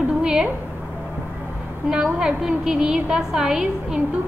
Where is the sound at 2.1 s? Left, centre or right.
Centre.